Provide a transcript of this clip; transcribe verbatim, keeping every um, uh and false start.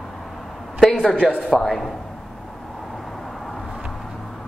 Things are just fine.